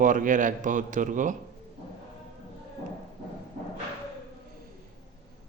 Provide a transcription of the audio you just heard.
বর্গের এক বাহুর দৈর্ঘ্য।